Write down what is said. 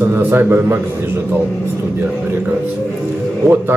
На Cybermax Digital Studio Records. Вот так.